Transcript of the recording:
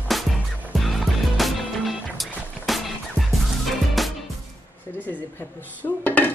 So this is the pepper soup.